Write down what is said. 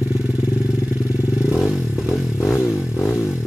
(no speech)